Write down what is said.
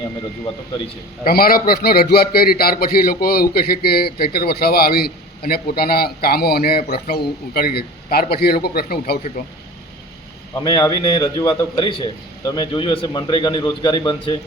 અમે રજૂઆતો કરી છે. તમારા પ્રશ્નો રજૂઆત કરી ત્યાર પછી એ લોકો એવું કહેશે કે ચૈતર વસાવા આવી અને પોતાના કામો અને પ્રશ્નો ઉતારી દે, ત્યાર પછી એ લોકો પ્રશ્નો ઉઠાવશે તો? અમે આવીને રજૂઆતો કરી છે. તમે જોયું હશે, મનરેગાની રોજગારી બંધ છે.